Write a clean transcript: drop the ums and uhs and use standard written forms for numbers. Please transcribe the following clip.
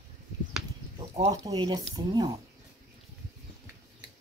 Eu corto ele assim, ó.